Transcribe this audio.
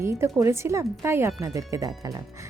তো করেছিলাম, তাই আপনাদেরকে দেখালাম।